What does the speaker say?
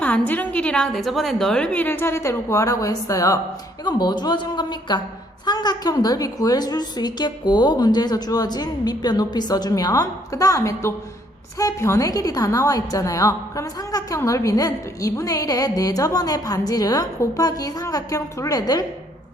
반지름 길이랑 내접원의 넓이를 차례대로 구하라고 했어요. 이건 뭐 주어진 겁니까? 삼각형 넓이 구해줄 수 있겠고 문제에서 주어진 밑변 높이 써주면 그 다음에 또 세 변의 길이 다 나와 있잖아요. 그러면 삼각형 넓이는 또 2분의 1의 내접원의 반지름 곱하기 삼각형 둘레들.